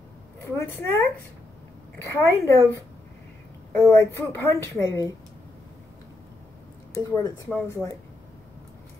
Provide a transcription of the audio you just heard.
Fruit snacks? Kind of. Or like fruit punch maybe. Is what it smells like.